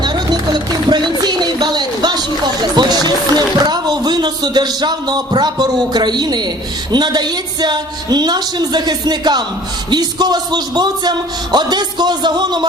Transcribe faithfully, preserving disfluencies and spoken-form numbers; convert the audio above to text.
Народний колектив «Провінційний балет», ваші оплески. Почесне право виносу державного прапору України надається нашим захисникам, військовослужбовцям Одеського загону.